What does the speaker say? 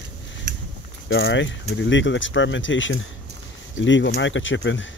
All right, with illegal experimentation, illegal microchipping.